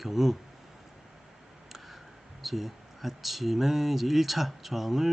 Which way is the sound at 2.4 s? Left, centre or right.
Centre.